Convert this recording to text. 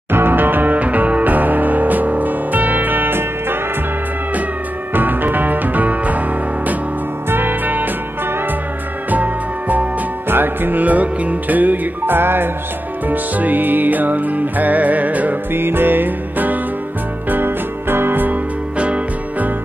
I can look into your eyes and see unhappiness.